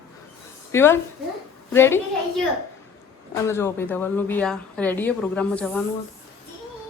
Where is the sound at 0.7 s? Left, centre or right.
Centre.